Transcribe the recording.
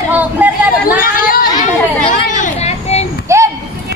Oh, clear yan. 9, 11. Game!